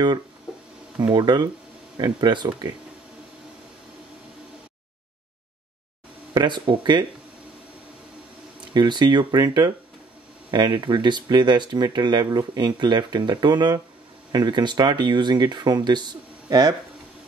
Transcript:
Your model and press OK. Press OK. You will see your printer and it will display the estimated level of ink left in the toner, and we can start using it from this app.